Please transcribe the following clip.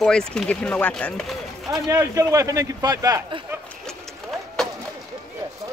Boys can give him a weapon. And now he's got a weapon and can fight back.